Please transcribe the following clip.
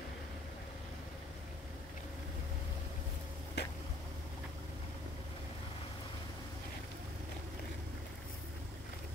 (no speech)